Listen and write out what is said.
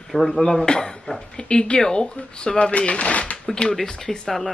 Igår så var vi på Godiskristallen.